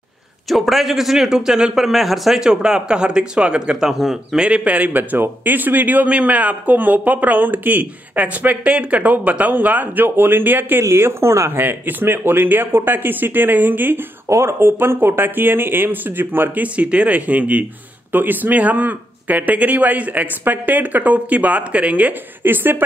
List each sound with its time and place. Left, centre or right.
0.5 s a man's voice: centre
3.9 s speech: centre
4.4 s speech: right
10.8 s speech: right
14.3 s speech: right
16.6 s speech: right